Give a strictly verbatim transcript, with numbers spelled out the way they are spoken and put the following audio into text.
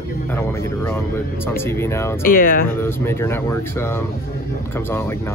I don't want to get it wrong, but it's on T V now. It's on Yeah. one of those major networks. Um, comes on at like nine.